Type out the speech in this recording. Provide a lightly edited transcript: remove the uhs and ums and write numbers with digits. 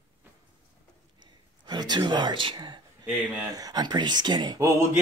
A little too large. Hey, man. I'm pretty skinny. Well, we'll get.